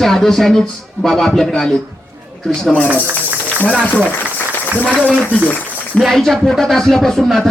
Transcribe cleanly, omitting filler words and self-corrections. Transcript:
आदेशानेच बाबा आपल्याकडे आलेत कृष्ण महाराज. मला असं वाटतं, हे माझं वैयक्तिक आहे. मी आईच्या पोटात असल्यापासून नाथा.